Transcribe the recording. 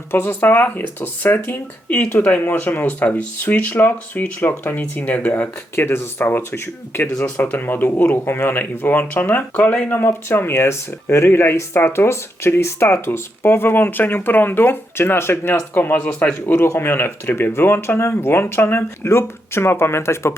Pozostała jest to setting i tutaj możemy ustawić switch lock. Switch lock to nic innego jak kiedy został ten moduł uruchomiony i wyłączony. Kolejną opcją jest relay status, czyli status po wyłączeniu prądu, czy nasze gniazdko ma zostać uruchomione w trybie wyłączonym, włączonym lub czy ma pamiętać po